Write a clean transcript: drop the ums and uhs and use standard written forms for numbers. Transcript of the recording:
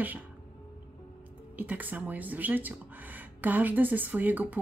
I tak samo jest w życiu. Każdy ze swojego